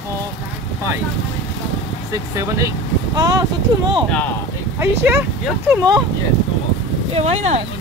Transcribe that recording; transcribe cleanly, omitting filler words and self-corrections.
4, 5, 6, 7, 8. Ah, so two more. Yeah. Eight. Are you sure? Yeah. Two more? Yes, two more. Yeah, why not?